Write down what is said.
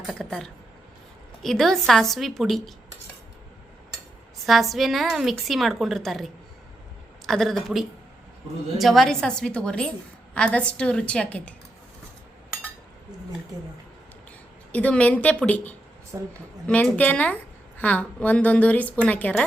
ಹಾಕಕತ್ತಾರ. ಇದು ಸಾಸ್ವಿ ಪುಡಿ. ಸಾಸ್ವೆನ ಮಿಕ್ಸಿ ಮಾಡ್ಕೊಂಡಿರ್ತಾರೆ ರೀ, ಅದರದ್ದು ಪುಡಿ. ಜವಾರಿ ಸಾಸ್ವಿ ತಗೋರಿ, ಆದಷ್ಟು ರುಚಿ ಆಕೈತಿ. ಇದು ಮೆಂತೆ ಪುಡಿ. ಸ್ವಲ್ಪ. ಮೆಂತ್ಯನ 1-1.5 ಸ್ಪೂನ್ ಹಾಕ್ಯಾರ.